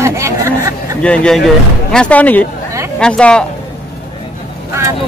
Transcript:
Nggih. Ngasto niki? Ngasto. Anu.